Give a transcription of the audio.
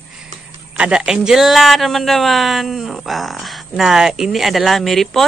Ada Angela teman-teman. Wah. Nah, ini adalah Mary.